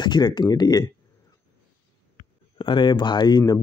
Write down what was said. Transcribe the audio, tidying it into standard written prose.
तक ही रखेंगे, ठीक है। अरे भाई 90।